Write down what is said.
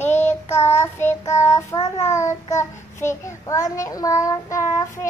Kafi kafanal kafi wa ni'mal kafi.